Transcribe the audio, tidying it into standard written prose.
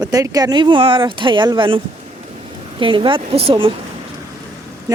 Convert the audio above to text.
તડકાનું એવું આર થાય હાલવાનું કે એની વાત પૂછોમાં.